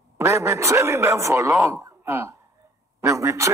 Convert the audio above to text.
They've been trailing them for long. They've been.